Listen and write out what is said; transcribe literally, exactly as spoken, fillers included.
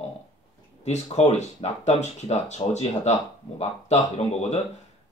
Discourage, 낙담시키다, 저지하다, 뭐 막다 이런 거거든.